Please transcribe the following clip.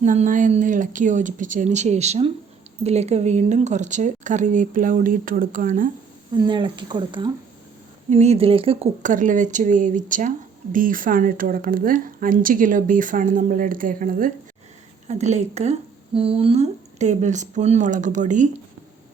നന്നായി ഒന്ന് ഇളക്കി യോജിപ്പിച്ചതിന് ശേഷം ഇതിലേക്ക് വീണ്ടും കുറച്ച് കറിവേപ്പില കൂടി ഇട്ട് കൊടുക്കുകയാണ്. ഒന്ന് ഇളക്കി കൊടുക്കാം. ഇനി ഇതിലേക്ക് കുക്കറിൽ വെച്ച് വേവിച്ച ബീഫാണ് ഇട്ട് കൊടുക്കുന്നത്. 5 കിലോ ബീഫാണ് നമ്മൾ എടുത്തേക്കണത്. അതിലേക്ക് 3 ടേബിൾ സ്പൂൺ മുളക് പൊടി,